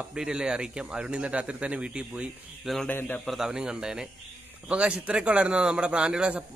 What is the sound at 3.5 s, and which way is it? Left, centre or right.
A man's voice, centre.